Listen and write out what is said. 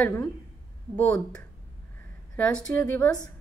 धर्म बौद्ध। राष्ट्रीय दिवस।